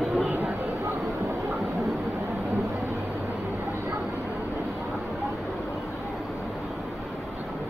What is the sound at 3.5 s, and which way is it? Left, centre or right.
Vehicle, right.